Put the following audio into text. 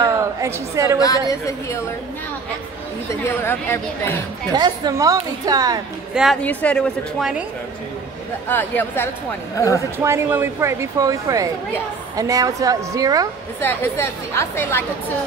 And she said it was God is a healer. No, absolutely. He's a healer of everything. Testimony time. That you said it was a 20? Yeah, it was at a 20. It was a 20 when we prayed, before we prayed. Yes. And now it's a 0? It's at I say like a 2.